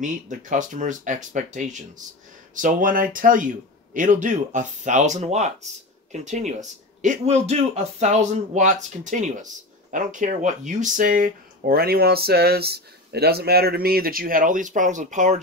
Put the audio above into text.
Meet the customer's expectations. So when I tell you it'll do 1,000 watts continuous, it will do 1,000 watts continuous. I don't care what you say or anyone else says. It doesn't matter to me that you had all these problems with power.